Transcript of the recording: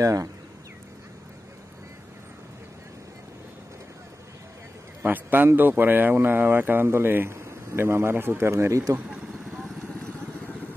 Pastando por allá una vaca dándole de mamar a su ternerito.